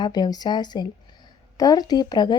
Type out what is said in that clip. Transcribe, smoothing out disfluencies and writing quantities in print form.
व्यवसाय असेल तर ती प्रगती.